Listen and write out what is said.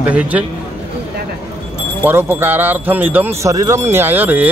ହେଇଛେ। ପରୋପକାରାର୍ଥମ ଇଦମ ଶରୀରମ ନ୍ୟାୟରେ।